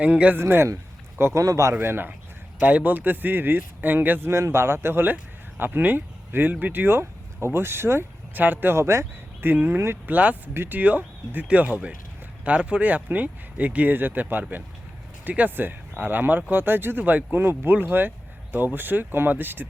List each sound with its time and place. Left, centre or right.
0.0 s speech: centre
0.3 s speech: right
1.2 s speech: right
1.8 s speech: right
2.6 s speech: right
4.3 s speech: right
9.5 s speech: right
10.5 s speech: right
10.8 s speech: right